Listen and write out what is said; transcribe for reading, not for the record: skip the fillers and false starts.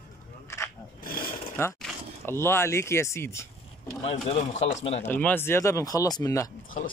ها، الله عليك يا سيدي. المية الزيادة بنخلص منها يا جماعة. الماء الزيادة بنخلص منها. نخلص.